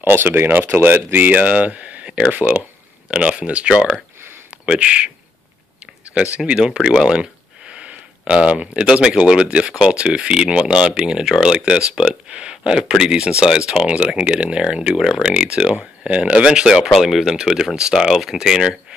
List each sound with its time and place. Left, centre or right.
0.0 s speech: right
6.3 s speech: right